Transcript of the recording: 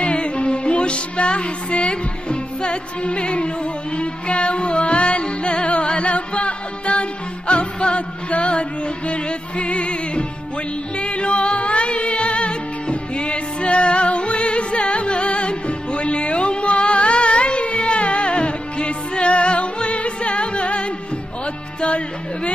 مش بحسب فات منهم كام ولا بقدر أفكر غير فيك، والليل وياك يساوي زمان، واليوم وياك يساوي زمان وأكتر.